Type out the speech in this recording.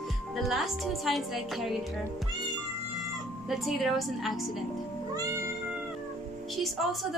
The last two times that I carried her, let's say there was an accident. She's also the